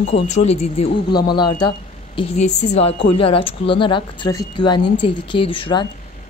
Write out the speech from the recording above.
Kontrol edildiği uygulamalarda ehliyetsiz ve alkollü araç kullanarak trafik güvenliğini tehlikeye düşüren.